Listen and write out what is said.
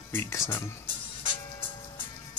Weeks and.